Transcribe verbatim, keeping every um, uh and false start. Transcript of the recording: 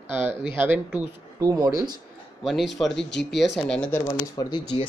Uh, we have in two, two modules. One is for the G P S and another one is for the G S.